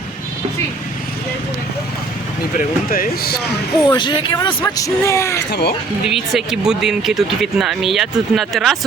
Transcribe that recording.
Mi pregunta es. Боже, яке воно смачне! Està bo? Дивіться, які будинки тут у В'єтнамі. Я тут на терасу.